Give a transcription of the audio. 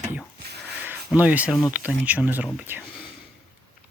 Воно їй все одно тут нічого не зробить.